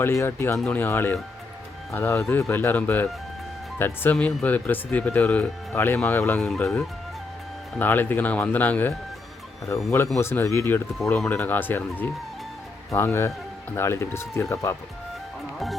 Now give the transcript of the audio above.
வழிகாட்டி அந்தோணி ஆலயம், அதாவது இப்போ எல்லோரும் இப்போ தற்சமயம் இப்போ பிரசித்தி பெற்ற ஒரு ஆலயமாக விளங்குகின்றது. அந்த ஆலயத்துக்கு நாங்கள் வந்தனாங்க. அதை உங்களுக்கும் ஒரு சின்ன வீடியோ எடுத்து போடுவோம்னு எனக்கு ஆசையாக இருந்துச்சு. வாங்க அந்த ஆலயத்தை பற்றி சுற்றி இருக்க பார்ப்போம்.